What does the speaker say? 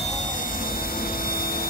(no speech)